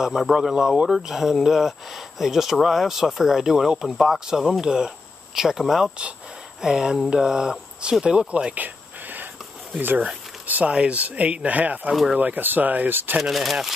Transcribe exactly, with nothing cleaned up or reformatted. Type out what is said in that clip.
My brother-in-law ordered, and uh, they just arrived, so I figured I'd do an open box of them to check them out and uh, see what they look like. These are size eight and a half. I wear like a size ten and a half.